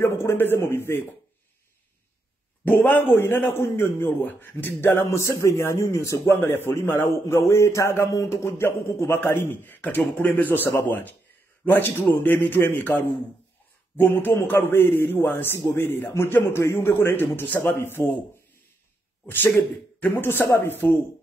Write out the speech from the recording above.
Ebyobukulembeze mubiveeko. Bw'obanga olina nakunnyonnyolwa nti ddala Museveni anyunyunsa eggwanga lyaffe olimalawo, nga weetaaga muntu kujja kukukuba kalimi, kati obukulembeze osaba bwaki? Lwaki tulonda emitwe emikalu? Gwe omutwe omukalu beera eri wansi, goberera. Mujje mutweyungeko, naye temutusaba bifo. Okitegedde? Temutusaba bifo.